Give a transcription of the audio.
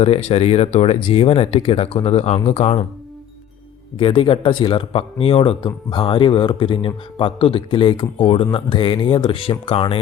ശരീരത്തോടെ ജീവനറ്റ് കിടക്കുന്നത് അങ്ങ് കാണും. ഗതികെട്ട ചിലർ പത്നിയോടൊത്തും ഭാര്യ വേർപിരിഞ്ഞും 10 ദിക്കിലേക്കും ഓടുന്ന ദയനീയ ദൃശ്യം.